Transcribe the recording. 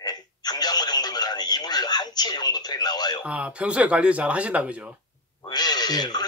중장모 정도면 한 이불 한 채 정도 털이 나와요. 아, 평소에 관리 잘 하신다, 그죠? 예. 예.